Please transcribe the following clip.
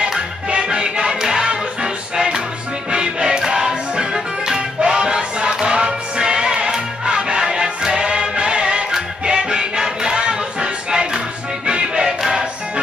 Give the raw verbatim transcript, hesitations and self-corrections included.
και την καρδιά μου στους καημούς μην την πετάς. Όμως απόψε αγκαλιάσέ με και την καρδιά μου στους καημούς μην την πετάς.